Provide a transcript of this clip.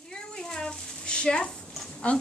Here we have Chef.